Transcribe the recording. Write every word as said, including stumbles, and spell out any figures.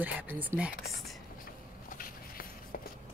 What happens next.